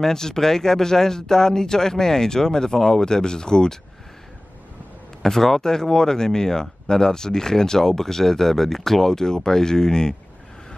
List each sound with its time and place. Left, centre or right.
0.0 s speech: centre
5.2 s speech: centre